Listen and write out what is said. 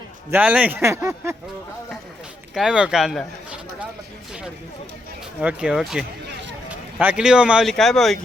झालंय का? काय भाव कांदा? Okay okay. काकडी हो माऊली, काय भाव?